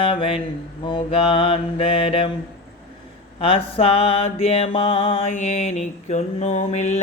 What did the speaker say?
മുഖാന്തരം അസാധ്യമായെനിക്കൊന്നുമില്ല.